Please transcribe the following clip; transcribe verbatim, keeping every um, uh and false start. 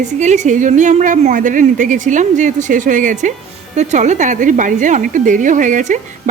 Basically সেই জন্যই আমরা ময়দাটা নিতে গেছিলাম, যেহেতু শেষ হয়ে গেছে। তো চলো তাড়াতাড়ি বাড়ি যাই, অনেকটা দেরিও হয়ে গেছে।